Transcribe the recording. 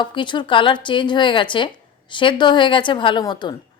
সব কিছুর colour change হয়ে গেছে, সেদ্ধ হয়ে গেছে ভালো মতন।